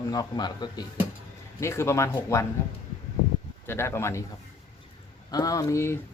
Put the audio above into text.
งอกขึ้นมาแล้วก็กรีดครับ นี่คือประมาณ 6 วันครับ จะได้ประมาณนี้ครับ มี